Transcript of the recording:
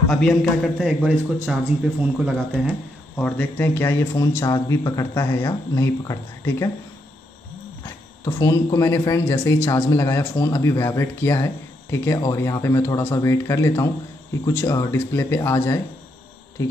अभी हम क्या करते हैं, एक बार इसको चार्जिंग पे फ़ोन को लगाते हैं और देखते हैं क्या ये फ़ोन चार्ज भी पकड़ता है या नहीं पकड़ता है, ठीक है। तो फ़ोन को मैंने फ्रेंड जैसे ही चार्ज में लगाया, फ़ोन अभी वाइब्रेट किया है, ठीक है। और यहाँ पे मैं थोड़ा सा वेट कर लेता हूँ कि कुछ डिस्प्ले पे आ जाए, ठीक।